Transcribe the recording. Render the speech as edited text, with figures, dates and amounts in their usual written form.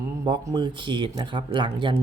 บล็อกมือขีดนะครับ หลังยัน